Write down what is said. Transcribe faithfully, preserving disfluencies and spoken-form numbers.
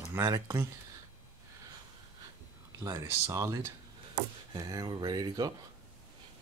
Automatically. Light is solid, and we're ready to go.